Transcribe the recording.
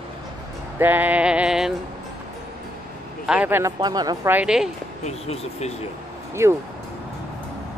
Then I have an appointment on Friday. Who's the physio? You.